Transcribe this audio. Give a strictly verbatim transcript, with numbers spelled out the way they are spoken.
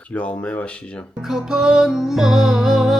Kilo almaya başlayacağım. Kapanma.